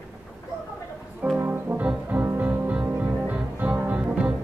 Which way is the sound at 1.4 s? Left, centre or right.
Right.